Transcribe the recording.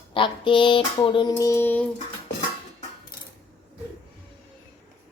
टाकते फोडून मी.